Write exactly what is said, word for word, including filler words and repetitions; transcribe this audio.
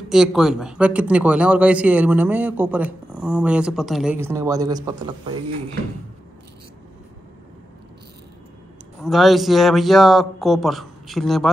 एक कोयल में। भाई कितनी कोयल है? और गाइस ये एल्यूमिनियम है या कॉपर है? हाँ भाई ऐसे पता नहीं लगेगी, घिसने के बाद गाइस पता लग पाएगी। गाइस ये है भैया कॉपर, छीलने के बाद।